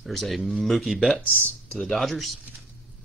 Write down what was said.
There's a Mookie Betts to the Dodgers.